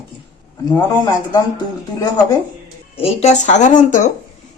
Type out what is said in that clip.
নরম একদম তুলতুলে হবে। এইটা সাধারণত।